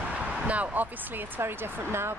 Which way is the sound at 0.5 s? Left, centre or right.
Right.